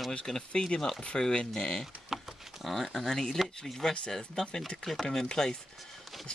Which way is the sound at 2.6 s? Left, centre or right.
Centre.